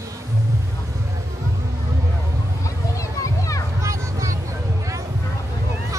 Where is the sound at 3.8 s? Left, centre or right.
Right.